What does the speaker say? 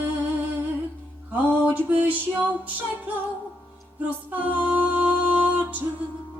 Choćbyś ją przeklął w rozpaczy.